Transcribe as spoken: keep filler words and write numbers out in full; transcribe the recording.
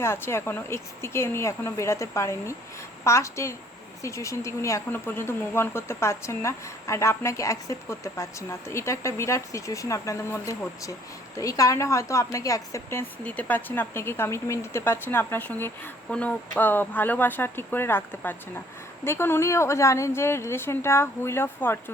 আছে এখনও, এক্স থেকে উনি এখনও বেরাতে পারেননি, পাস্টের সিচুয়েশন থেকে উনি এখনও পর্যন্ত মুভ অন করতে পারছেন না আর আপনাকে অ্যাকসেপ্ট করতে পারছেন না। তো এটা একটা বিরাট সিচুয়েশন আপনাদের মধ্যে হচ্ছে। তো এই কারণে হয়তো আপনাকে অ্যাকসেপ্টেন্স দিতে পারছেন না, আপনাকে কমিটমেন্ট দিতে পারছে না, আপনার সঙ্গে কোনো ভালোবাসা ঠিক করে রাখতে পারছে না। দেখুন, উনিও জানেন যে রিলেশনটা হুইল অফ ফরচুন।